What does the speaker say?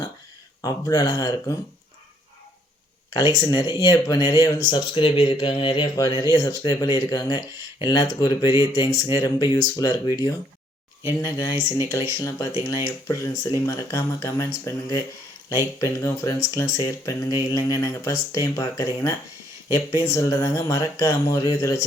அவ்வளோ அழகாக இருக்கும். கலெக்ஷன் நிறைய இப்போ நிறைய வந்து சப்ஸ்கிரைபர் இருக்காங்க, நிறைய நிறைய சப்ஸ்கிரைபர் இருக்காங்க. எல்லாத்துக்கும் ஒரு பெரிய தேங்க்ஸுங்க. ரொம்ப யூஸ்ஃபுல்லாக இருக்குது வீடியோ. என்ன காய்ஸ், இன்னைக்கு கலெக்ஷன்லாம் பார்த்தீங்களா எப்படி இருந்துச்சு சொல்லி மறக்காமல் கமெண்ட்ஸ் பண்ணுங்கள், லைக் பண்ணுங்கள், உங்கள் ஃப்ரெண்ட்ஸ்க்கெலாம் ஷேர் பண்ணுங்கள். இல்லைங்க நாங்கள் ஃபஸ்ட் டைம் பார்க்குறீங்கன்னா எப்பயும் சொல்கிறதாங்க, மறக்காமல் ஒரே தடவை.